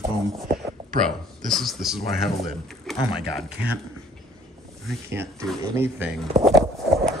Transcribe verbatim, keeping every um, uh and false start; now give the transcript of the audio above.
Foam Pro. This is, this is why I have a lid. Oh my God, can't, I can't do anything.